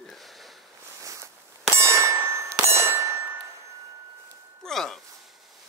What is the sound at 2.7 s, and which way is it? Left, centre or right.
Ding, right.